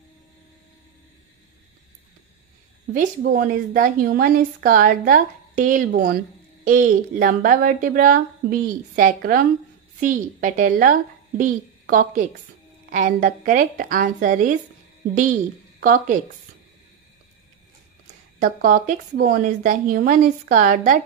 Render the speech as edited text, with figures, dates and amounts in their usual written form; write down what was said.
Which bone is the human is called the tailbone? A. Lumbar vertebra, B. Sacrum, C. Patella, D. Coccyx. And the correct answer is D. Coccyx. The coccyx bone is the human is called the